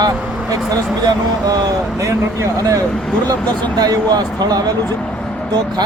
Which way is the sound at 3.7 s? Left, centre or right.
Right.